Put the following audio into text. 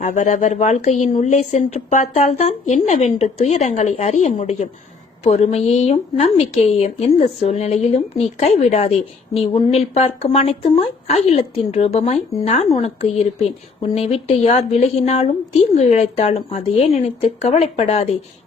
அவரவர் வாழ்க்கையின் உள்ளே சென்று பார்த்தால்தான் என்னவென்று துயரங்களை அறிய முடியும். பொறுமையையும் நம்பிக்கையையும் எந்த சூழ்நிலையிலும் நீ கைவிடாதே. நீ உன்னில் பார்க்கும் அனைத்துமாய் அகிலத்தின் ரூபமாய் நான் உனக்கு இருப்பேன். உன்னை விட்டு யார் விலகினாலும் தீங்கு இழைத்தாலும் அதையே நினைத்து கவலைப்படாதே.